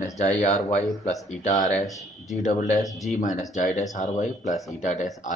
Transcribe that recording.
Xi Ry plus eta RS, G double dash G minus xi dash Ry plus eta dash.